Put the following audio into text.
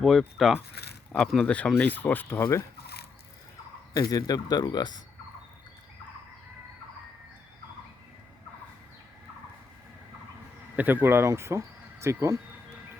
অবয়বটা আপনাদের সামনে স্পষ্ট হবে। এই যে দেবদারু গাছ, এটা গোড়ার অংশ চিকন।